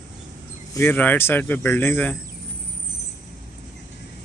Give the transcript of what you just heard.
और ये right side पे बिल्डिंग्स हैं।